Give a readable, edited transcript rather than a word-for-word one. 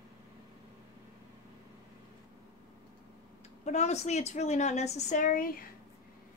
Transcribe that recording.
But honestly, it's really not necessary.